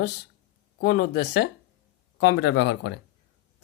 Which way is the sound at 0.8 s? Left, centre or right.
Left.